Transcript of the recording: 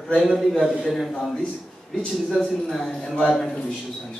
Primarily we are dependent on this, which results in environmental issues and